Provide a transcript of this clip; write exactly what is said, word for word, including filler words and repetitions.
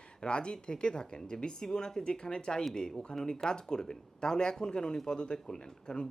রাজি থেকে থাকেন যে বিসিবি ওনাকে যেখানে চাইবে ওখানে উনি কাজ করবেন, তাহলে এখন কেন উনি পদত্যাগ করলেন? কারণ।